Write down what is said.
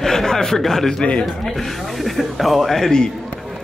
I forgot his name. Oh, Eddie.